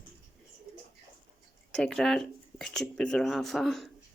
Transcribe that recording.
Tekrar küçük bir zürafa.